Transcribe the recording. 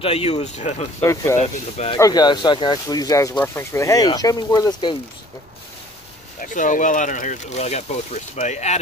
I used. So okay. In the back. Okay, so I can actually use that as a reference for, hey, show me where this goes. So, well, I don't know. Well, I got both wrists, but I added.